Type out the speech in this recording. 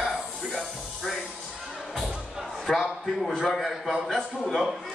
We got some straight problem, people with drug addict problems. That's cool though.